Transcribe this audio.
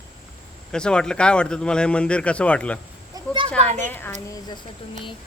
कसं वाटलं, काय वाटतं तुम्हाला हे मंदिर कसं वाटलं? खूप छान आहे आणि जसं तुम्ही.